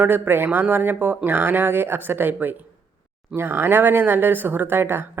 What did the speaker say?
എന്നോട് പ്രേമാന്ന് പറഞ്ഞപ്പോൾ ഞാനാകെ അപ്സെറ്റായിപ്പോയി. ഞാനവനെ നല്ലൊരു സുഹൃത്തായിട്ടാണ്.